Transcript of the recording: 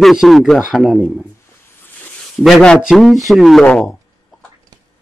계신 그 하나님은 내가 진실로.